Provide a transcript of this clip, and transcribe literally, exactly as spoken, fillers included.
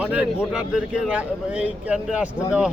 অনেক ভোটারদেরকে এই কেন্দ্রে আসতে দেওয়া।